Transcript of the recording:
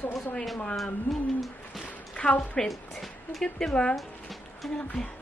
Uso ngayon ng mga moo cow print. Ang cute, diba? Ano lang kaya?